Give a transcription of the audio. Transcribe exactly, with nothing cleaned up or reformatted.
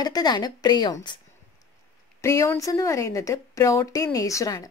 അടുത്തതാണ് prions. Prions എന്ന് പറയുന്നത് പ്രോട്ടീൻ നേച്ചറാണ്.